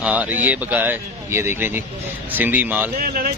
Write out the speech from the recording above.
और ये बकाया ये देख लें जी सिंधी माल।